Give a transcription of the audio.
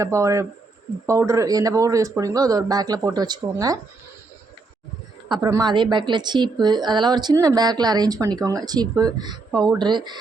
Powder, எந்த powder use பண்ணுவீங்களோ அது ஒரு பேக்கில் போட்டு வச்சுக்கோங்க. அப்புறமா அதே பேக்கில் சீப்பு, அதெல்லாம் ஒரு சின்ன பேக்கில் அரேஞ்ச் பண்ணிக்கோங்க. சீப்பு, பவுட்ரு.